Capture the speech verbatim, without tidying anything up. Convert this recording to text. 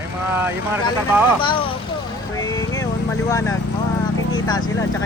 Yung mga, yung mga nagtatrabaho. Trabaho, opo. Eh, ngayon, maliwanag, makikita sila. Tsaka